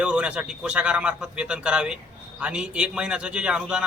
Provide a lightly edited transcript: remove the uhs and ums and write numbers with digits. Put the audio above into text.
होण्यासाठी कोषागारामार्फत वेतन करावे आणि एक महिन्याचं जे जे अनुदान.